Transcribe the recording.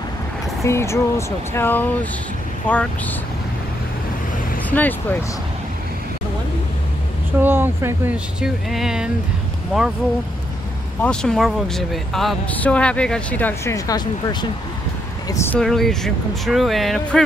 Cathedrals, hotels, parks. It's a nice place. So long, Franklin Institute and Marvel. Awesome Marvel exhibit. I'm so happy I got to see Doctor Strange's costume in person. It's literally a dream come true and a privilege.